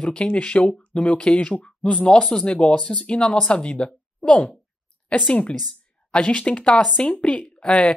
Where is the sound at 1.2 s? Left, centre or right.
Centre.